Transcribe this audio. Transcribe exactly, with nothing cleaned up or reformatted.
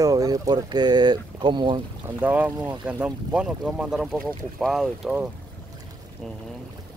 Porque como andábamos, que andamos, bueno, que vamos a andar un poco ocupados y todo. Uh-huh.